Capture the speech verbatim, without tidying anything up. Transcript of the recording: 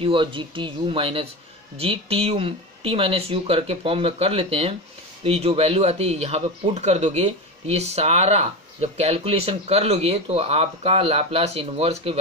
U और G T U minus G T U T minus U करके form में कर लेते हैं, तो ये जो वैल्यू आती है यहाँ पे पुट कर दोगे तो ये सारा जब कैलकुलेशन कर लोगे तो आपका लाप्लास इनवर्स के।